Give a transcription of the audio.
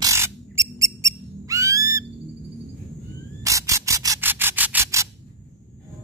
(no speech)